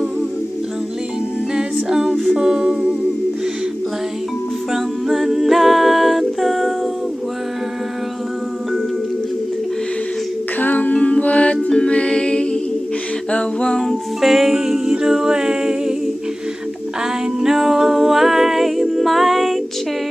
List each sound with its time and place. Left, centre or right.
1.5 s a capella: centre
4.7 s a capella: centre
10.6 s music: left
11.7 s a capella: left
13.3 s music: left
13.7 s music: centre
14.3 s a capella: centre
17.4 s music: centre